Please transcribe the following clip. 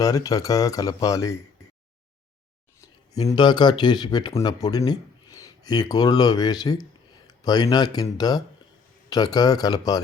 చక్కగా కలపాలి. ఇందాక చేసి పెట్టుకున్న పొడిని ఈ కూరలో వేసి పైన కింద చక్కగా కలపాలి.